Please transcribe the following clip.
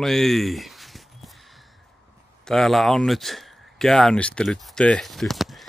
Niin. Täällä on nyt käynnistelyt tehty.